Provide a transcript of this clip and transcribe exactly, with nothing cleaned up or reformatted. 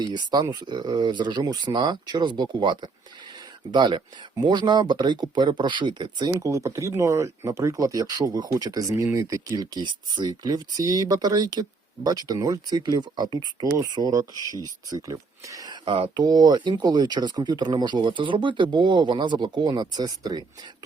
Її з стану е, з режиму сна чи розблокувати. Далі, можна батарейку перепрошити. Це інколи потрібно, наприклад, якщо ви хочете змінити кількість циклів цієї батарейки, бачите, нуль циклів, а тут сто сорок шість циклів. А, то інколи через комп'ютер неможливо це зробити, бо вона заблокована C S три.